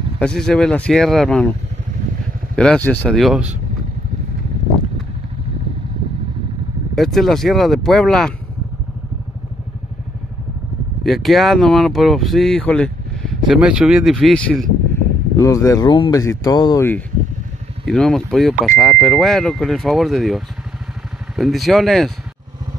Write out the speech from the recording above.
Así se ve la sierra, hermano. Gracias a Dios. Esta es la Sierra de Puebla. Y aquí ando, hermano, pero sí, híjole, se me ha hecho bien difícil los derrumbes y todo, y no hemos podido pasar, pero bueno, con el favor de Dios. Bendiciones.